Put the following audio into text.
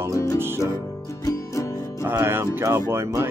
Call him sir. Hi, I'm Cowboy Mike.